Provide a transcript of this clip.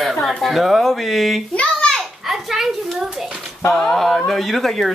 Novi. No way! I'm trying to move it. No, you look like you're